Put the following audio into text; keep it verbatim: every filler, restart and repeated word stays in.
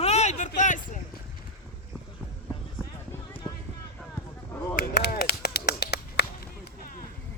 Ай, вертайся! Молодець.